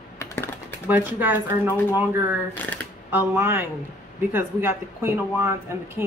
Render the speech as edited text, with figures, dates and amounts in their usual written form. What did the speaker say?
But you guys are no longer aligned because we got the Queen of Wands and the King.